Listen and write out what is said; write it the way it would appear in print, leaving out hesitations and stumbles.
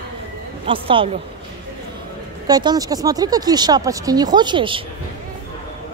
Оставлю. Гайтаночка, смотри, какие шапочки. Не хочешь?